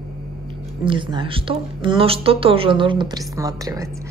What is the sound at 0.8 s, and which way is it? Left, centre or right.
Speech, centre.